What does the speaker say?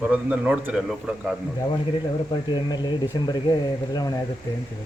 ಬರೋದ್ರಿಂದ ನೋಡ್ತೀರಿ, ಎಲ್ಲೋ ಕೂಡ ಕಾದು ನೋಡಿ. ದಾವಣಗೆರೆಯಲ್ಲಿ ಅವರ ಪಾರ್ಟಿ MLA ಡಿಸೆಂಬರ್ಗೆ ಬದಲಾವಣೆ ಆಗುತ್ತೆ ಅಂತ.